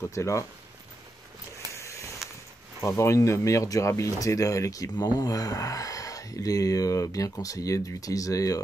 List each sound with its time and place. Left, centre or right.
0.1 s speech: left
1.7 s a sound: left
2.8 s speech: left